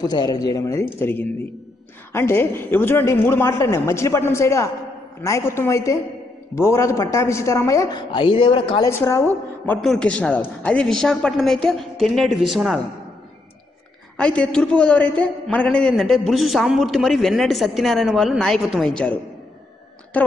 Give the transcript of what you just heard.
తయారు చేయడం అనేది జరిగింది. అంటే ఇప్పుడు చూడండి, మూడు మాట్లాడినా. మచిలీపట్నం సైడ్ నాయకత్వం అయితే భోగరాజు పట్టాభి సీతారామయ్య, అయ్యదేవర కాళేశ్వరరావు, ముట్నూరు కృష్ణారావు. అదే విశాఖపట్నం అయితే తెన్నేటి విశ్వనాథం. అయితే తూర్పుగోదావరి అయితే మనకనేది ఏంటంటే బులుసు సాంబమూర్తి మరియు వెన్నటి సత్యనారాయణ వాళ్ళు నాయకత్వం వహించారు.